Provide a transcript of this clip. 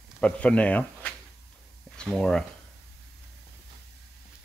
But for now, it's more a